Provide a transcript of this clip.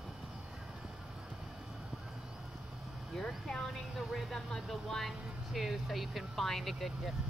You're counting the rhythm of the 1, 2, so you can find a good distance.